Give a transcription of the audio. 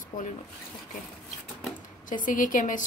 polynomials. Okay, जैसे ये chemistry.